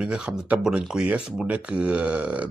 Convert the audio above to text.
Mi nga xam ne tabb nañ ko yees mu nekk.